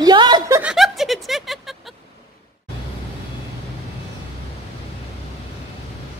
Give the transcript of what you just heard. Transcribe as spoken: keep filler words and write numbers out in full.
Ya.